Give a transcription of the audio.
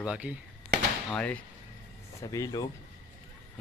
बाकी हमारे सभी लोग।